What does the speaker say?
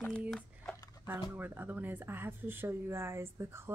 These. I don't know where the other one is. I have to show you guys the